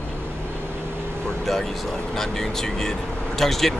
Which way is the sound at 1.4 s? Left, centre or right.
Centre.